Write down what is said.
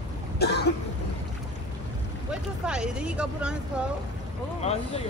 What Josiah? Did he go put on his clothes? Ooh.